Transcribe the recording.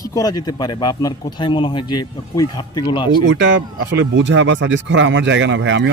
কি করা যেতে পারে বা আপনার কোথায় মনে হয় যে কই ঘাটতিগুলো আছে? ওইটা আসলে বোঝা বা সাজেস্ট করা আমার জায়গা না ভাই। আমি।